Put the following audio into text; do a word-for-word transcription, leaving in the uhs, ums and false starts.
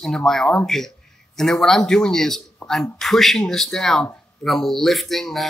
Into my armpit. And then what I'm doing is I'm pushing this down, but I'm lifting that.